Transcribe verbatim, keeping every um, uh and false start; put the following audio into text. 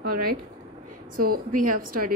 All right, so we have studied.